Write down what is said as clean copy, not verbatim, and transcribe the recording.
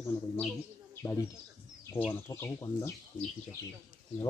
Kwenda kwenye maji baridi. Kwa wanatoka huko wanaenda kujificha kule. Kwenye.